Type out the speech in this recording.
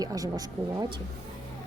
Аж важкуваті.